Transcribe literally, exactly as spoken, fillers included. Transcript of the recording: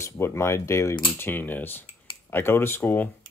What my daily routine is. I go to school.